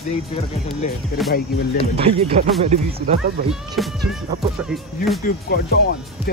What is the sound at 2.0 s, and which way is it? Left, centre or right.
Speech, centre.